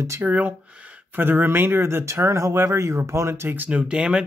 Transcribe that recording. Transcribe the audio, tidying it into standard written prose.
Material. For the remainder of the turn, however, your opponent takes no damage.